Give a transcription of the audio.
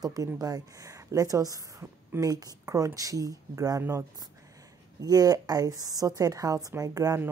Stopping by. Let us make crunchy groundnut. Here I sorted out my groundnut.